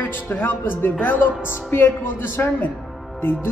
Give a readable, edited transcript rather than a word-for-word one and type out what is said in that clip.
To help us develop spiritual discernment. They do.